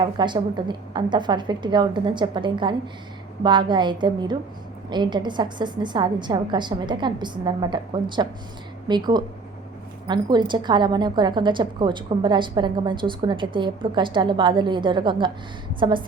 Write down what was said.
అవకాశం ఉంటుంది. అంత పర్ఫెక్ట్గా ఉంటుందని చెప్పలేం, కానీ బాగా అయితే మీరు ఏంటంటే సక్సెస్ని సాధించే అవకాశం అయితే కనిపిస్తుంది అనమాట. కొంచెం మీకు అనుకూలించే కాలం అని ఒక రకంగా చెప్పుకోవచ్చు. కుంభరాశి పరంగా మనం చూసుకున్నట్లయితే ఎప్పుడు కష్టాలు, బాధలు, ఏదో రకంగా సమస్య.